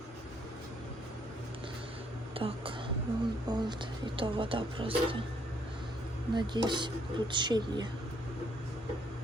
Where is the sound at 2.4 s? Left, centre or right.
Centre.